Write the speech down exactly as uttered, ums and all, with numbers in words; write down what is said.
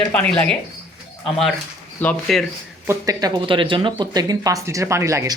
পানি লাগে আমার লফটের প্রত্যেকটা কবুতরের জন্য, প্রত্যেকদিন পাঁচ লিটার পানি লাগে।